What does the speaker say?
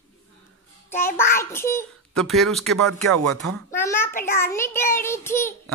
सही बात थी। तो फिर उसके बाद क्या हुआ था? मामा पढ़ाने दे रही थी।